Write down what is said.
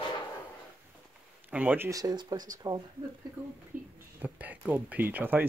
And what did you say this place is called? The Pickled Peach. The Pickled Peach. I thought you